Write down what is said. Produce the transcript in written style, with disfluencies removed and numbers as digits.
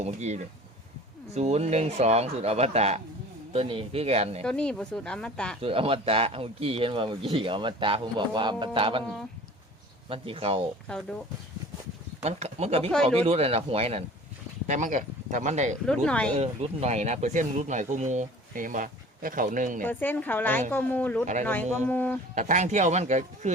เมื่อกี้เนี่ย012สูตรอมตะ ตัวนี้คือกันเนี่ย ตัวนี้บ่สูตรอมตะ สูตรอมตะเมื่อกี้เห็นว่าเมื่อกี้อมตะผมบอกว่าอมตะมันสิเข้า เขาดุ มันก็มีเขามีรุดน่ะนะหวยนั่นแต่มันได้ รุดหน่อย เออรุดหน่อยนะเปอร์เซ็นต์รุดหน่อยกูมูเห็นบ่ก็เขาหนึ่งเนี่ย เปอร์เซ็นต์เขาหลายกว่าหมู่หลุดหน่อยกว่าหมู่ แต่ทางเที่ยวมันก็คือ